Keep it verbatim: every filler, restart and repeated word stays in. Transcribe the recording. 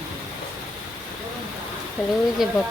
আর ওই যে।